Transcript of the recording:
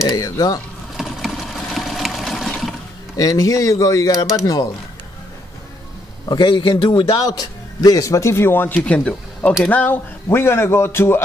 There you go. And here you go, you got a buttonhole. Okay, you can do without this, but if you want, you can do. Okay, now we're gonna go to